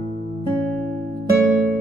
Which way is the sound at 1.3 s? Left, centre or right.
Right.